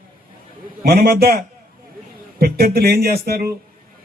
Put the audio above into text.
మన మధ్య ప్రత్యర్థులు ఏం చేస్తారు?